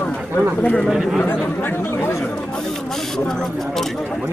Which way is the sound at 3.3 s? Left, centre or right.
Centre.